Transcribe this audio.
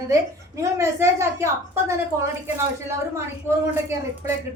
നിങ്ങൾ മെസ്സേജ് ആക്കി അപ്പം തന്നെ കോൾ അടിക്കേണ്ട ആവശ്യമില്ല. ഒരു മണിക്കൂർ കൊണ്ടൊക്കെ റിപ്ലൈ കിട്ടും.